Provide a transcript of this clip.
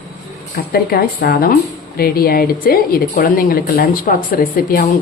கத்தரிக்காய் சாதம் ரெடி ஆயிடுச்சு. இது குழந்தைங்களுக்கு லஞ்ச் பாக்ஸ் ரெசிபியாகவும்.